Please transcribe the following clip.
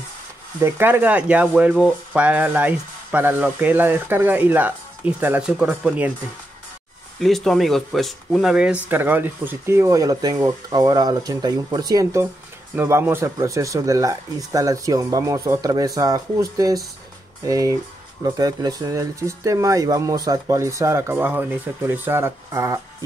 de carga. Ya vuelvo para lo que es la descarga y la instalación correspondiente. Listo amigos, pues una vez cargado el dispositivo, ya lo tengo ahora al 81%. Nos vamos al proceso de la instalación. Vamos otra vez a ajustes, lo que es actualización del sistema, y vamos a actualizar. Acá abajo inicia actualizar a